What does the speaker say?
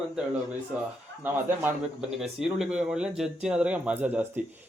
ಅಂತ ಹೇಳೋ ಗೈಸ್. ನಾವು ಅದೇ ಮಾಡ್ಬೇಕು. ಬನ್ನಿ ಗೈಸ್, ಈರುಳ್ಳಿ ಒಳ್ಳೆ ಜಜ್ಜಿನದ್ರಾಗೆ ಮಜಾ ಜಾಸ್ತಿ.